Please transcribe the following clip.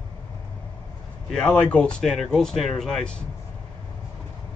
Yeah, I like Gold Standard. Gold Standard is nice.